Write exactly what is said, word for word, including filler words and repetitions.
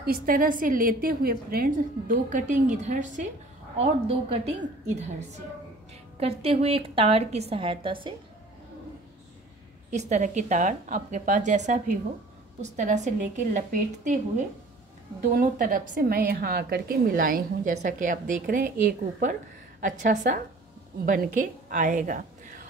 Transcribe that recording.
इस तरह से लेते हुए फ्रेंड्स दो कटिंग इधर से और दो कटिंग इधर से करते हुए एक तार की सहायता से, इस तरह की तार आपके पास जैसा भी हो उस तरह से लेके लपेटते हुए दोनों तरफ से मैं यहाँ आकर के मिलाई हूँ। जैसा कि आप देख रहे हैं एक ऊपर अच्छा सा बन के आएगा।